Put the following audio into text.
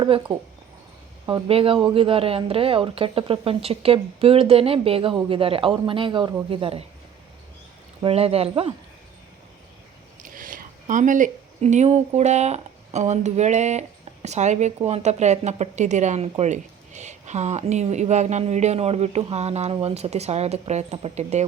ಮಾಡಬೇಕು. ಅವ್ರು ಬೇಗ ಹೋಗಿದ್ದಾರೆ ಅಂದರೆ ಅವ್ರು ಕೆಟ್ಟ ಪ್ರಪಂಚಕ್ಕೆ ಬೀಳ್ದೇ ಬೇಗ ಹೋಗಿದ್ದಾರೆ, ಅವ್ರ ಮನೆಗೆ ಅವ್ರು ಹೋಗಿದ್ದಾರೆ, ಒಳ್ಳೆಯದೇ ಅಲ್ವಾ? ಆಮೇಲೆ ನೀವು ಕೂಡ ಒಂದು ವೇಳೆ ಸಾಯಬೇಕು ಅಂತ ಪ್ರಯತ್ನ ಪಟ್ಟಿದ್ದೀರಾ ಅಂದ್ಕೊಳ್ಳಿ. ಹಾಂ, ನೀವು ಇವಾಗ ನಾನು ವೀಡಿಯೋ ನೋಡಿಬಿಟ್ಟು, ಹಾಂ, ನಾನು ಒಂದು ಸತಿ ಸಾಯೋದಕ್ಕೆ ಪ್ರಯತ್ನ ಪಟ್ಟಿದ್ದೆ.